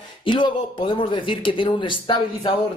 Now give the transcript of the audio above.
Y luego podemos decir que tiene un estabilizador.